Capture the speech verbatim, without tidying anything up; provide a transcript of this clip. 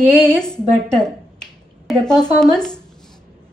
A is better. The performance.